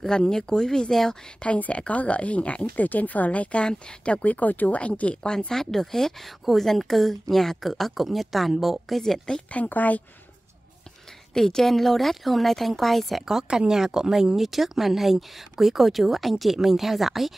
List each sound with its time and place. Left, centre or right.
0.0 s speech: centre
1.4 s speech: left; by 9.2 s centre
9.5 s speech: left
11.3 s speech: centre
13.2 s speech: centre